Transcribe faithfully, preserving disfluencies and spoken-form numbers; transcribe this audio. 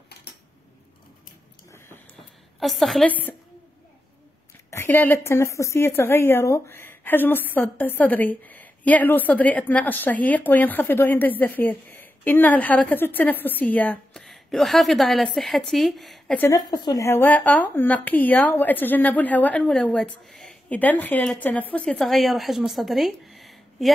أستخلص. خلال التنفس يتغير حجم الصدر، يعلو صدري أثناء الشهيق وينخفض عند الزفير. إنها الحركة التنفسية. لأحافظ على صحتي أتنفس الهواء النقي وأتجنب الهواء الملوث. إذن خلال التنفس يتغير حجم صدري.